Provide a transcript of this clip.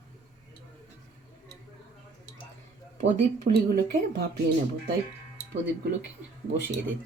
প্রদীপ পুলিগুলোকে ভাপিয়ে নেব, তাই প্রদীপগুলোকে বসিয়ে দিচ্ছি।